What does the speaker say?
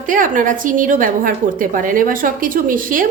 আপনারা চিনিরও ব্যবহার করতে পারেন। এবার সব কিছু মিশিয়ে।